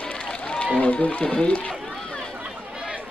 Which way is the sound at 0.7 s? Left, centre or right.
Left.